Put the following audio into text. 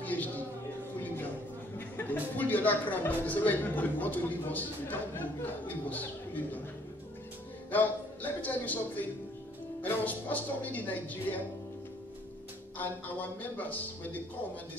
PhD. Pull him down. They will pull the other crown down. They say, "Where you go? You want to leave us? You can't go. You can't leave us. Pull him down." Now, let me tell you something. When I was pastoring in Nigeria, and our members, when they come and they